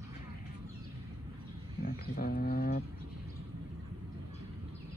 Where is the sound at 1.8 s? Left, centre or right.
Left.